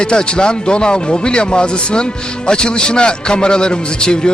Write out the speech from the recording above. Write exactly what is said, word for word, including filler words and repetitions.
Açılan Donav Mobilya mağazasının açılışına kameralarımızı çeviriyoruz.